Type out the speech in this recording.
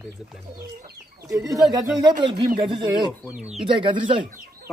Itai gadzirisai plan B mugadzirise. Itai gadzirisai.